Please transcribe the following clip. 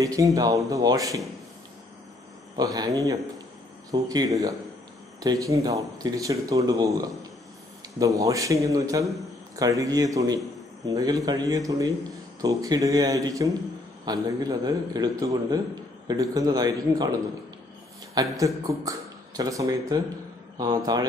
Taking down the washing. അപ്പോൾ ഹാങ്ങിങ് up തൂക്കിയിടുക, taking down തിരിച്ചെടുത്തുകൊണ്ട് പോവുക. The washing എന്ന് വെച്ചാൽ കഴുകിയ തുണി. ഒന്നുകിൽ കഴുകിയ തുണി തൂക്കിയിടുകയായിരിക്കും, അല്ലെങ്കിൽ അത് എടുത്തുകൊണ്ട് എടുക്കുന്നതായിരിക്കും കാണുന്നത്. At the cook, ചില സമയത്ത് താഴെ.